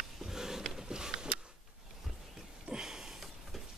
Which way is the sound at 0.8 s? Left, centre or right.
Centre.